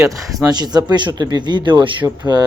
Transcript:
Значить, запишу тобі відео, щоб